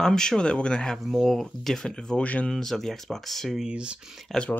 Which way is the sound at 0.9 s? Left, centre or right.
Centre.